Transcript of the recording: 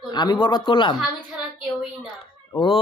আমি বরবাদ করলাম? স্বামী ছাড়া কেউই না। ও।